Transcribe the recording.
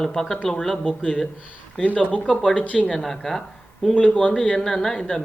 பக்கத்தில் உள்ள புக்கு இது. இந்த புக்கை படிச்சிங்கனாக்கா உங்களுக்கு வந்து என்னென்னா இந்த